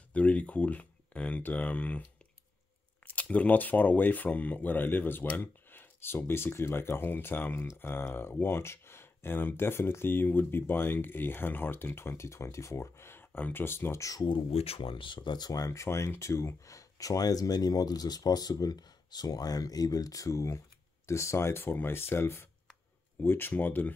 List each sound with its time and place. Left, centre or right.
0.1 s speech: left
3.1 s speech: left
13.2 s speech: left
15.4 s speech: left
21.1 s speech: left